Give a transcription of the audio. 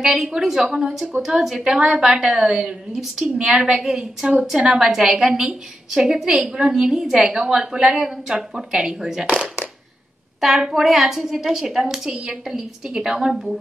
Carry করি যখন হচ্ছে কোথাও যেতে হয়, বাট লিপস্টিক নেয়ার ব্যাগের ইচ্ছা হচ্ছে না বা জায়গা নেই, সেক্ষেত্রে এইগুলো নিয়ে নিই, জায়গাও অল্প লাগে এবং চটপট ক্যারি হয়ে যায়। তারপরে আছে যেটা, সেটা হচ্ছে এই একটা লিপস্টিক। এটা আমার